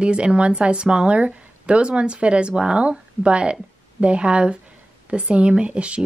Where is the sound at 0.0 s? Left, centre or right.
Right.